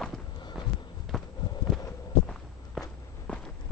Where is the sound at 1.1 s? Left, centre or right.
Centre.